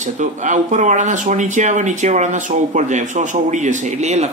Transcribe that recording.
તો આ ઉપરવાળાના 100 નીચે આવે, નીચેવાળાના 100 ઉપર જાય, 100 100 ઉડી જશે, એટલે એ.